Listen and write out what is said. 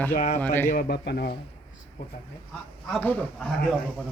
જો આ દેવા બાપાના ફોટા છે. આ ફોટો, હા, દેવા બાપાનો.